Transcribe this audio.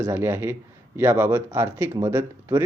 झाले आहे. याबाबत आर्थिक मदत त्वरित.